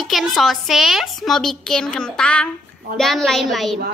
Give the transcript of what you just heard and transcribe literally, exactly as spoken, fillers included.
Bikin sosis, mau bikin kentang, dan lain-lain.